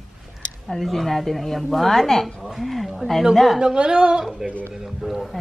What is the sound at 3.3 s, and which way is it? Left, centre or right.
Speech, centre.